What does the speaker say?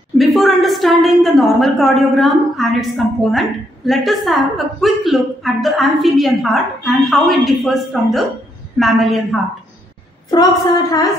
Before understanding the normal cardiogram and its component, let us have a quick look at the amphibian heart and how it differs from the mammalian heart. Frog's heart has